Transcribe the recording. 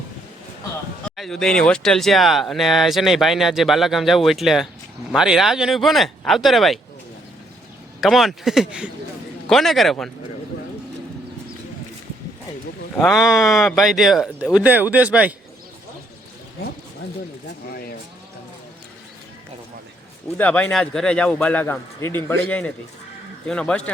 ઉદયની hostel છે આ, અને છે ને એ ભાઈને આજે બાલાગામ જવું એટલે મારી રાહ જોઈને ઊભો ને આવતો રે ભાઈ. Come on, કોને કરે ફોન? હા ભાઈ, ઉદેશભાઈ. ઉદાભાઈને આજ ઘરે જવું બાલાગામ, રીડિંગ પડી જાય ને તેનો બસ સ્ટેન્ડ.